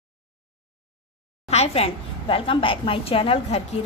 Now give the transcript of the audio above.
Hi friend, welcome back my channel घर की।